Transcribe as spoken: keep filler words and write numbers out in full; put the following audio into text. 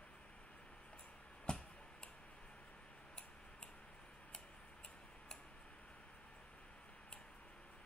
(no speech)